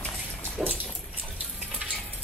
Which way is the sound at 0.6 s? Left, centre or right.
Centre.